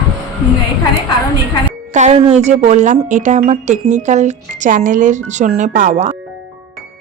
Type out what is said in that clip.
এখানে, কারণ ওই যে বললাম, এটা আমার টেকনিক্যাল চ্যানেলের জন্য পাওয়া।